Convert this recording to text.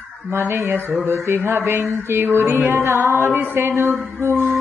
ಮನೆಯ ಸುಡುತಿಹ ಬೆಂಕಿ ಉರಿಯ ನಾರಿಸೆನುಗ್ಗು.